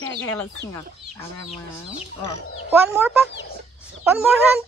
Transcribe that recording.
Pega ela assim, ó. Abre a mão, ó. One more pa. One more hand.